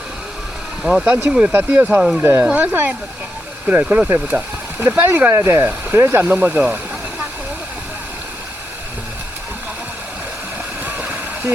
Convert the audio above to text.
어, 딴 친구들 다 뛰어서 하는데. 걸어서 해볼게. 그래, 걸어서 해보자. 근데 빨리 가야 돼. 그래야지 안 넘어져. 아니, 난 걸어서 갈 거야.